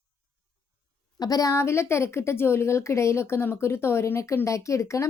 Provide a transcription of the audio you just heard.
അപ്പോൾ രാവിലെ തിരക്കിട്ട ജോലികൾക്കിടയിലൊക്കെ നമുക്കൊരു തോരനൊക്കെ ഉണ്ടാക്കിയെടുക്കണം.